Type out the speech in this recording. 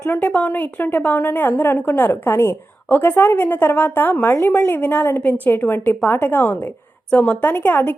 అట్లుంటే బాగున్నా, ఇట్లుంటే బాగున్నా అని అందరూ అనుకున్నారు. కానీ ఒకసారి విన్న తర్వాత మళ్ళీ మళ్ళీ వినాలనిపించేటువంటి పాటగా ఉంది. సో మొత్తానికి అది.